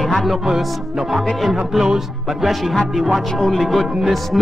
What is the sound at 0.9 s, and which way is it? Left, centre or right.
Music, centre.